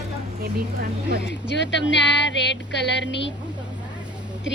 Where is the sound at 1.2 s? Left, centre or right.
Left.